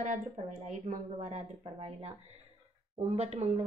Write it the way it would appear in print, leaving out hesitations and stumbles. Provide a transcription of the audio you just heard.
ಆದರೂ ಪರವಾಗಿಲ್ಲ, 5 ಮಂಗಳವಾರ ಆದರೂ ಪರವಾಗಿಲ್ಲ, 9 ಮಂಗಳವಾರ.